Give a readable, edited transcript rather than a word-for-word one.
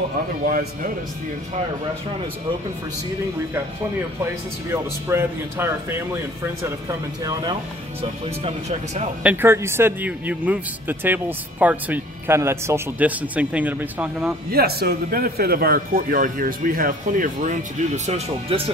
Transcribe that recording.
Otherwise, notice the entire restaurant is open for seating. We've got plenty of places to be able to spread the entire family and friends that have come in town out. So please come and check us out. And Kurt, you said you moved the tables part so you, kind of that social distancing thing that everybody's talking about? Yeah, so the benefit of our courtyard here is we have plenty of room to do the social distancing.